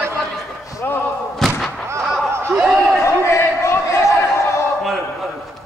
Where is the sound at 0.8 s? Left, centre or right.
Left.